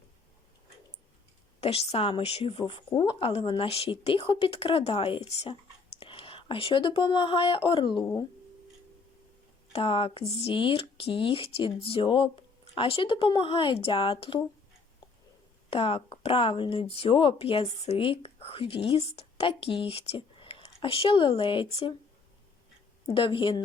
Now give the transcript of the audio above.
Те ж саме, що й вовку, але вона ще й тихо підкрадається. А що допомагає орлу? Так, зір, кігті, дзьоб. А що допомагає дятлу? Так, правильно, дзьоб, язик, хвіст та кігті. А що лелеці? Довгі.